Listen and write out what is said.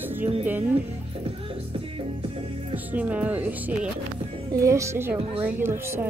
Zoomed in. Zoom out, you see this is a regular size.